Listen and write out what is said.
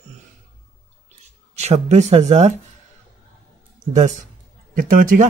26,010। कितना बचेगा?